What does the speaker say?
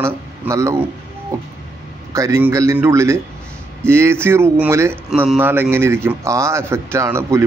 നല്ല കരിങ്കല്ലിന്റെ ഉള്ളിൽ AC റൂമിൽ നിന്നാൽ എങ്ങനെ ഇരിക്കും, ആ എഫക്റ്റാണ് പുലി.